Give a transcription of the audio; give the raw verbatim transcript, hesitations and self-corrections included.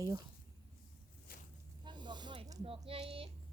อยู่ ทั้งดอกน้อยทั้งดอกใหญ่